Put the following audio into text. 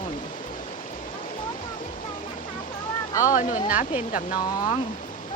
อ๋อหนุนนะเพนกับน้อง